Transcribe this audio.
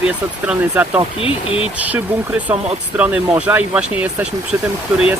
Jest od strony zatoki i trzy bunkry są od strony morza i właśnie jesteśmy przy tym, który jest.